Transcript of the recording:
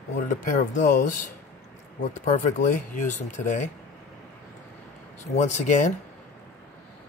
Ordered a pair of those. Worked perfectly. Used them today. So once again,